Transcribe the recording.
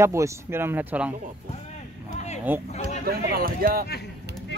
Hapus, biar melihat sorang. Mau. Kamu kalah aja.